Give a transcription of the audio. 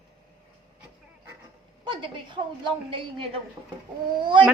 มันจะไปเข้าร่องได้ยังไงเราโอ้ย